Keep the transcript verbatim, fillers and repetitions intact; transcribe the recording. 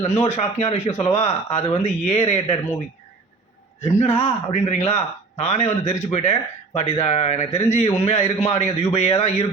இன்னொரு ஷாக்கிங்கான விஷயம் சொல்லவா? அது வந்து ஏ ரேட்டட் மூவி. என்னடா அப்படின்றீங்களா? நானே வந்து தெரிச்சு போயிட்டேன். பட் இதை எனக்கு தெரிஞ்சு உண்மையாக இருக்குமா அப்படிங்கிறது யூபிஏ தான் இருக்கும்.